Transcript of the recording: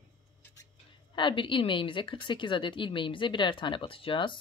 Her bir ilmeğimize, 48 adet ilmeğimize birer tane batacağız.